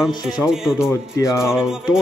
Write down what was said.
Prantsuse autotootja.